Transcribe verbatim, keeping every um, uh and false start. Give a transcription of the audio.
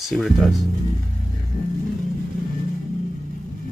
See what it does.